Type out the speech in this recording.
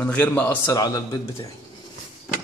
من غير ما اثر على البيض بتاعي.